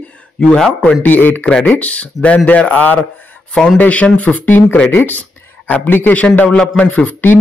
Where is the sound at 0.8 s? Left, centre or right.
Left.